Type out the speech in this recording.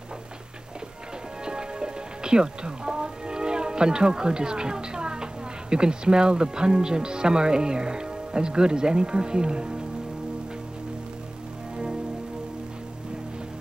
Kyoto, Pontocho District. You can smell the pungent summer air, as good as any perfume.